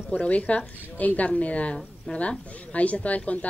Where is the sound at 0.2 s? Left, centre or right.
Left.